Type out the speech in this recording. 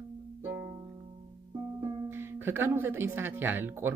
ከቀኑ 9 ሰዓት ያህል።